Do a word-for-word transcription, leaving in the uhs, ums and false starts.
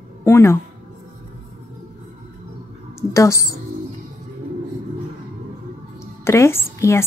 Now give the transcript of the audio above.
uno, dos, tres y